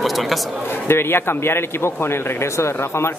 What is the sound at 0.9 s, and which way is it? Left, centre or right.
A man's voice, left.